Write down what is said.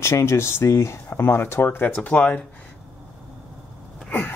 Changes the amount of torque that's applied.